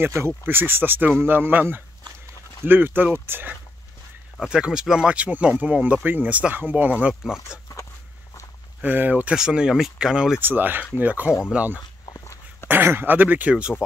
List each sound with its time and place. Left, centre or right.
0.0 s speech: right
4.4 s speech: centre
8.8 s speech: right
10.4 s speech: right